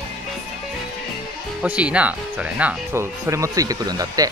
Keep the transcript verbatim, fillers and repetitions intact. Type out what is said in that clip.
欲しいな、それな。そう、それもついてくるんだって。